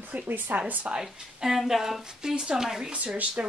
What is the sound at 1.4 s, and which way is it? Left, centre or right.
A woman's voice, centre.